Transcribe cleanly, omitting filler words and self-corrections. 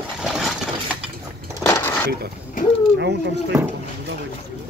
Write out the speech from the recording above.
А он там стоит, по-моему, да, водитель?